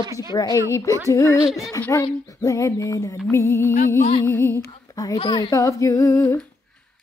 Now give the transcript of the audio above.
Be brave to lemon and me. I beg of you.